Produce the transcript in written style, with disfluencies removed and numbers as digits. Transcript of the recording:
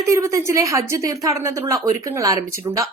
2025 ഹജ്ജ് തീർത്ഥാടനത്തിനുള്ള ഒരുക്കങ്ങൾ ആരംഭിച്ചിട്ടുണ്ട്.